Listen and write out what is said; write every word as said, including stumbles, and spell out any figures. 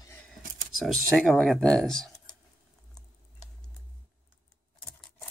So let's take a look at this.